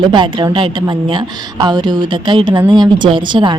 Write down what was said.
ബാക്ക്ഗ്രൗണ്ടായിട്ട് മഞ്ഞ ആ ഒരു ഇതൊക്കെ ഇടണമെന്ന് ഞാൻ വിചാരിച്ചതാണ്.